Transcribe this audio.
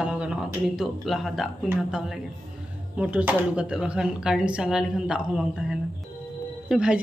ᱪᱟᱞᱟᱣ ᱜᱟᱱᱚᱜᱼᱟ᱾ ᱛᱚ ᱱᱤᱛᱚᱜ ᱞᱟᱦᱟ ᱫᱟᱜ ᱠᱚᱧ ᱦᱟᱛᱟᱣ ᱞᱮᱜᱮ ᱢᱚᱴᱚᱨ ᱪᱟᱹᱞᱩ ᱠᱟᱛᱮ, ᱵᱟᱠᱷᱟᱱ ᱠᱟᱨᱮᱱᱴ ᱪᱟᱞᱟᱣ ᱞᱮᱠᱷᱟᱱ ᱫᱟᱜ ᱦᱚᱸ ᱵᱟᱝ ᱛᱟᱦᱮᱱᱟ᱾ ᱵᱷᱟᱡᱤ᱾